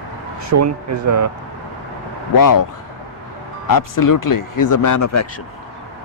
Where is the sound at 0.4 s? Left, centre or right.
Right.